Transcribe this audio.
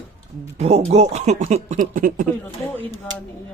Bogo. Uy, lutuin gani.